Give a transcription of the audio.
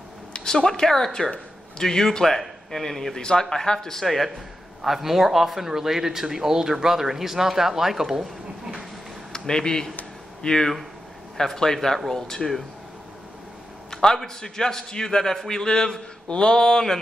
So what character do you play in any of these? I have to say it, I've more often related to the older brother, and he's not that likable. Maybe you have played that role too. I would suggest to you that if we live long